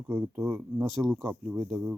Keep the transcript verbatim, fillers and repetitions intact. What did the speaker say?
То на силу каплю видавив.